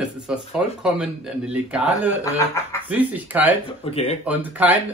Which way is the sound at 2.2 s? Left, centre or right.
Centre.